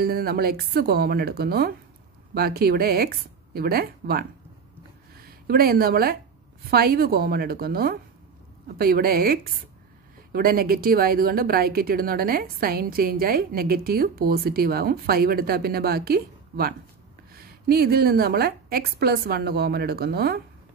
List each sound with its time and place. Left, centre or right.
0.0 s a woman's voice: right